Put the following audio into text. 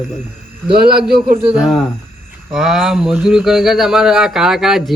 10 લાખ જેવો ખર્ચો થાય? હા. હા, મજૂરી કરી કરતા અમારે આ કાળા કાળા.